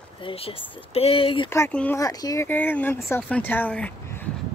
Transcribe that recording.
There's just this big parking lot here and then the cell phone tower.